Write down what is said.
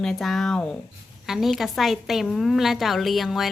นะเจ้า อันนี้ก็ใส่เต็มแล้วเจ้า เรียงไว้